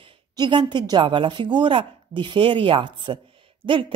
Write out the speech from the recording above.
Giganteggiava la figura di Feri Az, del.